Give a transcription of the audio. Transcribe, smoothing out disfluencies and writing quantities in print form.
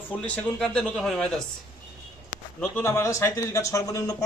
Fully সেগুন কাঠ দিয়ে নতুন হারমোনিয়াম বানাইতেছি। নতুন আমার 37 গাছ সর্বনিম্ন।